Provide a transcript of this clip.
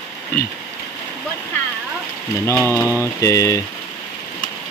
Để nó chế.